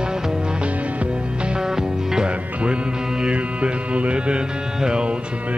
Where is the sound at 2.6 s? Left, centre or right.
Right.